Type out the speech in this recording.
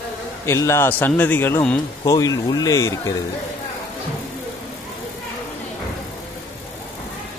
எல்லா சன்னதிகளும் கோவில் உள்ளே இருக்கிறது.